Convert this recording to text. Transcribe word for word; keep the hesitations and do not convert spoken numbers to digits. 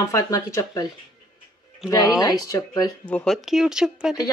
फातिमा की चप्पल, very nice चप्पल। बहुत cute चप्पल।